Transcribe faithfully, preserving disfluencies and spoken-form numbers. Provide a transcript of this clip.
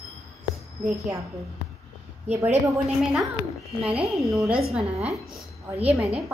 देखिए आप लोग, ये बड़े भगोने में ना मैंने नूडल्स बनाया है और ये मैंने।